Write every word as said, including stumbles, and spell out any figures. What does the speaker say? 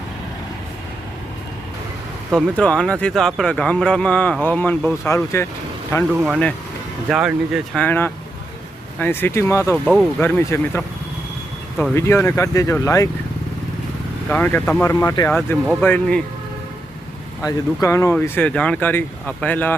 તો મિત્રો, આનાથી તો આપણા ગામડામાં હવામાન બહુ સારું છે, ઠંડુ અને ઝાડ નીચે છાંયડા. અહીં સિટીમાં તો બહુ ગરમી છે મિત્રો. તો વિડીયોને કરી દેજો લાઈક, કારણ કે તમારા માટે આજે મોબાઈલની આજે દુકાનો વિશે જાણકારી આ પહેલાં.